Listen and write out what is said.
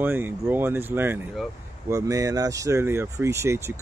And growing is learning. Yep. Well, man, I surely appreciate you.